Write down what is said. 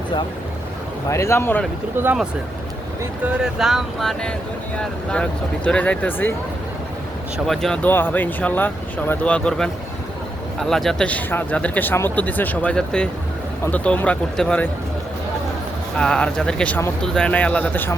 জাম বাইরে জাম মনে হয় না, ভিতরে তো জাম আছে। ভিতরে জাম মানে দুনিয়ার জাম। যাক, ভিতরে যাইতেছি, সবার জন্য দোয়া হবে ইনশাল্লাহ, সবাই দোয়া করবেন আল্লাহ যাতে যাদেরকে সামর্থ্য দিছে সবাই যাতে অন্তত ওমরা করতে পারে, আর যাদেরকে সামর্থ্য দেয় নাই আল্লাহ যাতে।